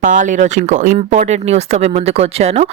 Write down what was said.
Paul ఈరోజు ఇంకో important న్యూస్తో మీ ముందుకు వచ్చాను.